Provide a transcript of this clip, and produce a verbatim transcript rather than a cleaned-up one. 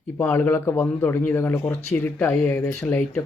ഇപ്പോൾ ആളുകളൊക്കെ വന്നു തുടങ്ങി. ഇതൊക്കെ കുറച്ച് ഇരുട്ടായി, ഏകദേശം ലൈറ്റൊക്കെ.